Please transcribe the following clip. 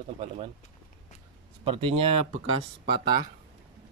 Teman-teman, sepertinya bekas patah.